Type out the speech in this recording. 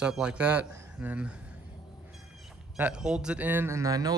Up like that, and then that holds it in. And I know